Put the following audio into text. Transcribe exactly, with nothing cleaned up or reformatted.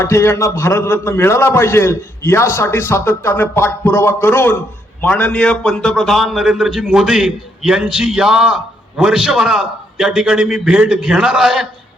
साठे यांना भारतरत्न मिळाला पाहिजे यासाठी सातत्याने पाठपुरावा करून माननीय पंतप्रधान नरेंद्रजी मोदी यांची या वर्षभरात त्या ठिकाणी मी भेट घेणार आहे.